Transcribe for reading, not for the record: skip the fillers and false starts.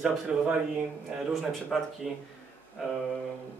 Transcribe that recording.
Zaobserwowali różne przypadki.